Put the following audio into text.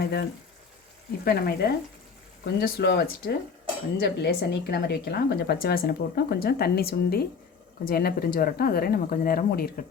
இப்போ நம்ம இதை கொஞ்சம் ஸ்லோவாக வச்சுட்டு கொஞ்சம் லேசாக நீக்கின மாதிரி வைக்கலாம். கொஞ்சம் பச்சை வாசனை போட்டோம், கொஞ்சம் தண்ணி சுண்டி கொஞ்சம் எண்ணெய் பிரிஞ்சு வரட்டும். அது வரையும் நம்ம கொஞ்சம் நேரம் மூடி இருக்கட்டும்.